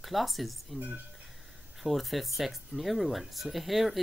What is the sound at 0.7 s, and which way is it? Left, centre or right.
Speech, right.